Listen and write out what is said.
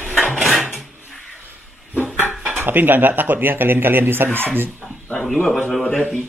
Tapi nggak takut ya kalian-kalian di Takut juga, Pak, selalu hati-hati.